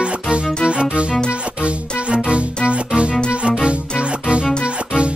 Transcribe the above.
(no speech)